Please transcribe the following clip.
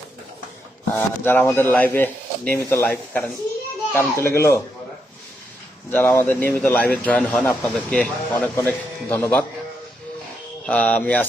যারা আমাদের লাইভে নিয়মিত লাইভ, কারণ চলে গেল, যারা আমাদের নিয়মিত লাইভে জয়েন হন আপনাদেরকে অনেক অনেক ধন্যবাদ। আমি আজ।